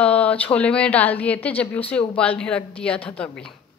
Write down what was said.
छोले में डाल दिए थे जब भी उसे उबालने रख दिया था तभी।